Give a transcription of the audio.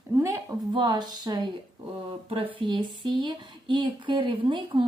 Не в вашій професії, і керівник.